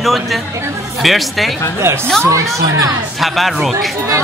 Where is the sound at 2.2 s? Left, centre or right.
Right.